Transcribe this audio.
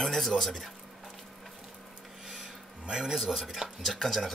マヨネーズがわさびだ。マヨネーズがわさびだ。若干じゃなかった。